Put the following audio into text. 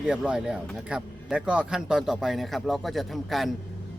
เรียบร้อยแล้วนะครับ และก็ขั้นตอนต่อไปนะครับ เราก็จะทำการ